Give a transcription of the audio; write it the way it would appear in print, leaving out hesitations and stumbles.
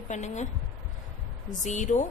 பண்ணுங்க. 0.